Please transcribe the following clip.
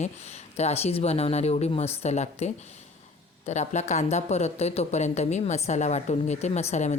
तर अशीच बनवणार, एवढी मस्त लागते. तर आपला कांदा परततोय तोपर्यंत मी मसाला वाटून घेते. मसाल्यामध्ये.